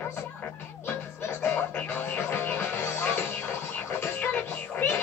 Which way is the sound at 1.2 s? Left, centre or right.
Left.